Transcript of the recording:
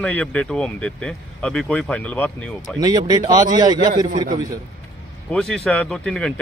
नई अपडेट वो हम देते हैं, अभी कोई फाइनल बात नहीं हो पाई। नई अपडेट आज ही आएगी या फिर कभी सर? कोशिश है 2-3 घंटे।